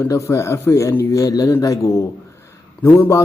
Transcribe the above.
Defense FANU ရဲ့လက်နက်တိုက်ကိုနိုဝင်ဘာ